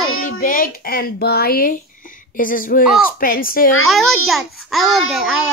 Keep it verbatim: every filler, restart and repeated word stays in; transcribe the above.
Really big and buy it. This is really Oh, expensive. I like that. I love that. I